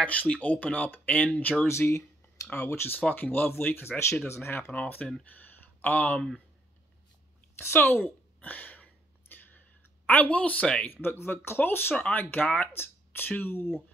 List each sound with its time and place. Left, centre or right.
0.0 s speech: left
1.7 s speech: left
2.4 s speech: left
5.3 s a sound: left
7.5 s speech: left
8.4 s a sound: left
10.0 s speech: left
10.9 s speech: left
12.7 s speech: left